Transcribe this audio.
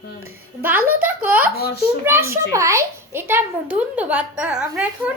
ভালো থাকো তোমরা সবাই। এটা ধন্যবাদ। আমরা এখন।